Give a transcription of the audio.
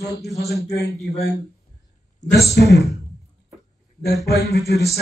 2021, Dastur, that poem which we recited.